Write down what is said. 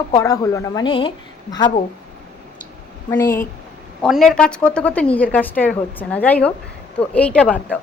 করা হলো না। মানে ভাবো, মানে অন্যের কাজ করতে করতে নিজের কাজটা আর হচ্ছে না। যাই হোক, তো এইটা বাদ দাও।